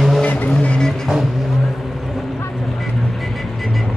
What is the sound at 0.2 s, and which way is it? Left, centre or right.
Vehicle, left.